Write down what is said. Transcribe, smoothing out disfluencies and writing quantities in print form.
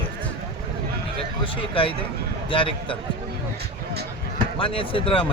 ಈಗ ಕೃಷಿ ಕಾಯ್ದೆ ಜಾರಿಗೆ ತಂತು ಮಾನ್ಯ ಸಿದ್ದರಾಮಯ್ಯ.